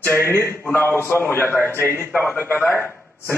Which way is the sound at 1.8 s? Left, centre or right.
Right.